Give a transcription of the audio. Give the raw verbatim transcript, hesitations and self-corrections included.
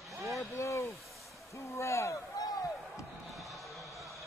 Four blue, two red.